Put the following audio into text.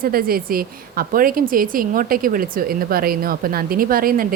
ചേച്ചി, അപ്പോഴേക്കും ചേച്ചി ഇങ്ങോട്ടേക്ക് വിളിച്ചു എന്ന് പറയുന്നു. അപ്പോൾ നന്ദിനി പറയുന്നുണ്ട്,